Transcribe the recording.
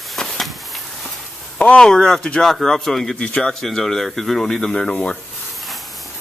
Oh, we're gonna have to jack her up so I can get these jack stands out of there because we don't need them there no more.